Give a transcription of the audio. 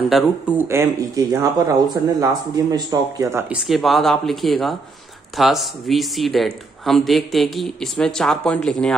√2 m e के। यहाँ पर राहुल सर ने लास्ट वीडियो में स्टॉप किया था। इसके बाद आप लिखिएगा thus we see that. हम देखते हैं कि इसमें 4 पॉइंट लिखने हैं।